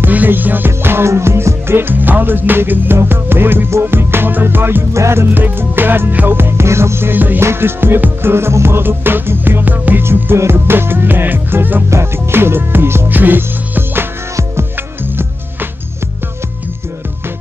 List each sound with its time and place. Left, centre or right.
0.0 s music: right
4.9 s music: right
5.3 s music: right